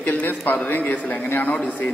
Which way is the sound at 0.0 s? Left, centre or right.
Left.